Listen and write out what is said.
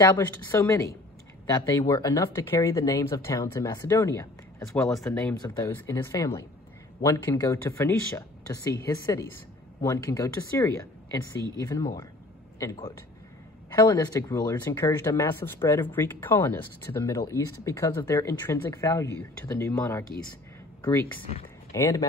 Established so many that they were enough to carry the names of towns in Macedonia, as well as the names of those in his family. One can go to Phoenicia to see his cities. One can go to Syria and see even more. End quote. Hellenistic rulers encouraged a massive spread of Greek colonists to the Middle East because of their intrinsic value to the new monarchies. Greeks and